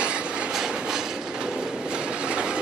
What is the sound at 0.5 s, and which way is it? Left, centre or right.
Train, centre.